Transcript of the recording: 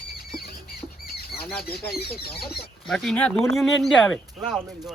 આના બેટા એ તો બાકી ના દોનિયું મેન દે હવે. લાવો મેલ દો.